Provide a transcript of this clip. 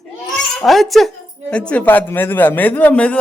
ஆச்சு ஆச்சு, பார்த்து மெதுவா மெதுவா மெதுவா.